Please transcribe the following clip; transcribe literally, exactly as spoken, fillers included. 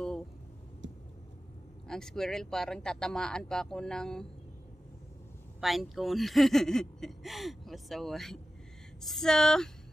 Ang squirrel, parang tatamaan pa ako ng pine cone. Pasaway. So,